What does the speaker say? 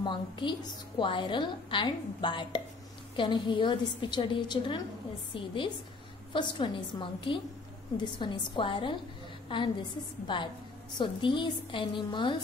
Monkey, squirrel and bat. Can you hear this picture, dear children? Yes, see this. First one is monkey, this one is squirrel and this is bat. So these animals.